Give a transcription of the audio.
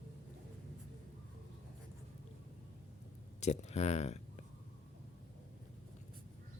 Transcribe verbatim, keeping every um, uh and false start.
เจ็ดห้า